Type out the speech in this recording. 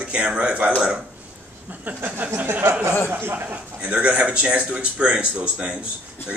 The camera if I let them. And they're going to have a chance to experience those things. They're